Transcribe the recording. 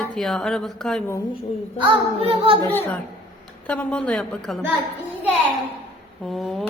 Evet ya, araba kaybolmuş, o yüzden Aa, bunu olmuyor arkadaşlar. Tamam, onu da yap bakalım. Bak işte. Oo.